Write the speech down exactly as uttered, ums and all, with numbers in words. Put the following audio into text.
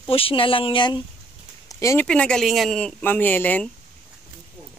Push na lang yan. Yan yung pinagalingan, Ma'am Helen.